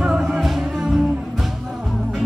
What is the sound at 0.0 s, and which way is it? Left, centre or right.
Music, centre.